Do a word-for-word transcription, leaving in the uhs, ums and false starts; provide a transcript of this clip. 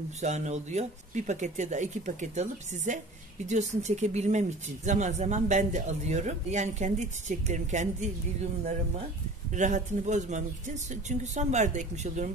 Soğanı oluyor. Bir paket ya da iki paket alıp size videosunu çekebilmem için zaman zaman ben de alıyorum. Yani kendi çiçeklerim, kendi lilyumlarımı rahatını bozmamak için. Çünkü sonbaharda ekmiş oluyorum.